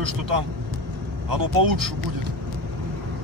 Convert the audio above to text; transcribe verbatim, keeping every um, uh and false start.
Что там оно получше будет.